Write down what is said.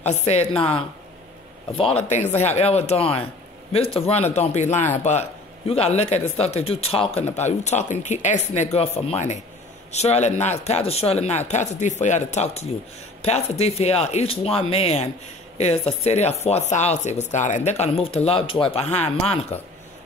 I said, now, of all the things I have ever done, Mr. Runner don't be lying, but you got to look at the stuff that you're talking about. You talking, keep asking that girl for money. Shirley Knox, Pastor Shirley Knox, Pastor D4L to talk to you. Pastor D4L, each one man is a city of 4,000, it was God, and they're going to move to Lovejoy behind Monica.